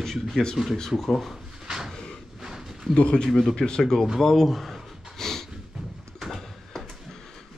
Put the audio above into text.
Jest tutaj sucho. Dochodzimy do pierwszego obwału.